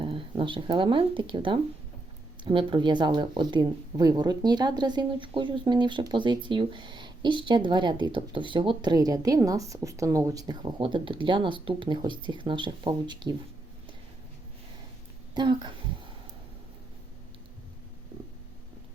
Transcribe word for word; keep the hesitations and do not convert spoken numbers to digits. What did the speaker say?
Наших елементиків. Да? Ми пров'язали один виворотній ряд резиночкою, змінивши позицію, і ще два ряди, тобто всього три ряди в нас установочних виходить для наступних ось цих наших павучків. Так.